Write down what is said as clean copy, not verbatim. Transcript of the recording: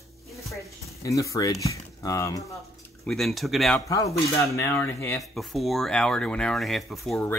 In the fridge. In the fridge. We then took it out probably about an hour and a half before, hour to an hour and a half before we're ready.